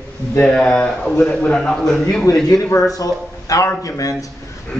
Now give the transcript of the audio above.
With a universal argument.